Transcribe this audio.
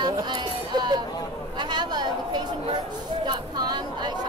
I have a thecajunmerch.com. I shop.